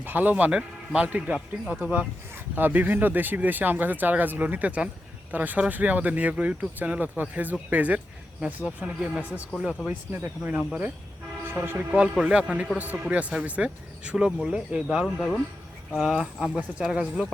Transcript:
ভালো মানের multi grafting অথবা বিভিন্ন দেশি বিদেশি আম গাছের চারা গাছগুলো নিতে চান, তারা সরাসরি আমাদের নিয়োগ্রো ইউটিউব চ্যানেল অথবা ফেসবুক পেজের মেসেজ অপশানে গিয়ে মেসেজ করলে অথবা স্ক্রিনে দেখানো ওই নাম্বারে সরাসরি কল করলে আপনার নিকটস্থ কুরিয়ার সার্ভিসে সুলভ মূল্যে এই দারুণ দারুণ আম গাছের চারা গাছগুলো।